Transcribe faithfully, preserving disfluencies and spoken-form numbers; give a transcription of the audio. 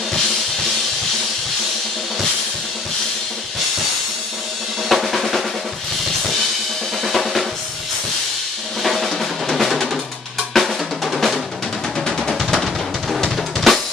(no speech)